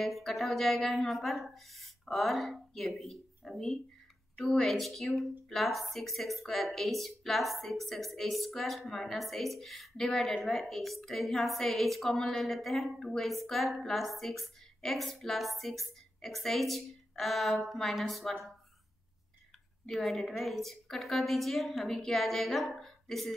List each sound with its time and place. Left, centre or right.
0.0 s speech: centre
19.9 s speech: centre